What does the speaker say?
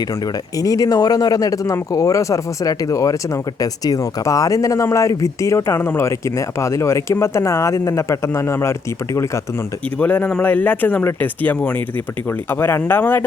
ഇവിടെ. ഇനി ഇതിൽ നിന്ന് ഓരോന്നോരോന്നെടുത്ത് നമുക്ക് ഓരോ സർഫസിലായിട്ട് ഇത് ഉരച്ച് നമുക്ക് ടെസ്റ്റ് ചെയ്ത് നോക്കാം. അപ്പോൾ ആദ്യം തന്നെ നമ്മൾ ആ ഒരു ഭിത്തിയിലോട്ടാണ് നമ്മൾ ഉരയ്ക്കുന്നത്. അപ്പോൾ അതിൽ ഉരയ്ക്കുമ്പോൾ തന്നെ ആദ്യം തന്നെ പെട്ടെന്ന് തന്നെ നമ്മൾ ആ ഒരു തീപ്പെട്ടിക്കൊള്ളി കത്തുന്നുണ്ട്. ഇതുപോലെ തന്നെ നമ്മൾ എല്ലാത്തിലും നമ്മൾ ടെസ്റ്റ് ചെയ്യാൻ പോവാണ് ഈ ഒരു തീപ്പെട്ടിക്കൊള്ളി. അപ്പോൾ രണ്ടാമതായിട്ട്